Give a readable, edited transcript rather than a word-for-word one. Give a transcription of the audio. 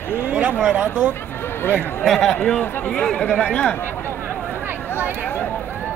Có lắm mùa này đá tốt. Em gặp lại nhá.